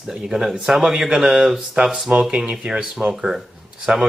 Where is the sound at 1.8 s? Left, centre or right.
Centre.